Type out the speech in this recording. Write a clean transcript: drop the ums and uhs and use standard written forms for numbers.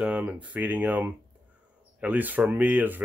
Them and feeding them, at least for me, is